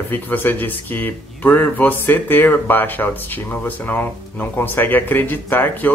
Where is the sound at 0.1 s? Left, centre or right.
Left.